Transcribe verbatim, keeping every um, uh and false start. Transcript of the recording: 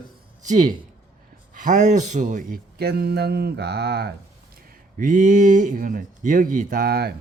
어찌 할 수 있겠는가? We 이거는 여기다.